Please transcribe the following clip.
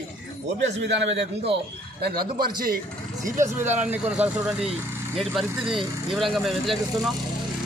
OPS విధానం ఏదైతుందో దాన్ని రద్దుపరిచి సిపిఎస్ విధానాన్ని కొనసాగుతున్నటువంటి నేటి పరిస్థితిని తీవ్రంగా మేము వ్యతిరేకిస్తున్నాం.